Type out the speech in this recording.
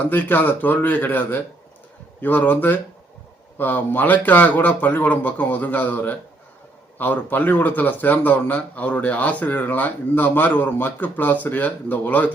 சந்திக்காத தோல்வியே கிடையாது. இவர் வந்து மழைக்காக கூட பள்ளிக்கூடம் பக்கம் ஒதுங்காதவர். அவர் பள்ளிக்கூடத்தில் சேர்ந்த உடனே அவருடைய ஆசிரியர்கள்லாம் இந்த மாதிரி ஒரு மக்கு பிளாசிரியை இந்த உலகத்தில்.